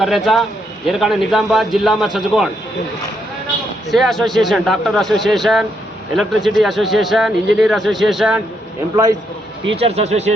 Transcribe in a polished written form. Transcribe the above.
करेचा। जेर कारण निजामाबाद जिल्लामा छ जकोण से association, doctor association, electricity association, engineer association, employees, teachers association.